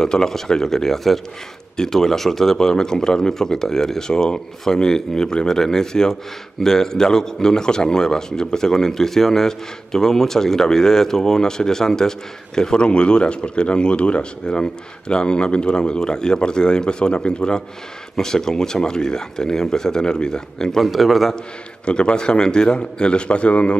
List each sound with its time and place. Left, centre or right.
0.0 s speech: centre
20.8 s a man's voice: centre
21.8 s a man's voice: centre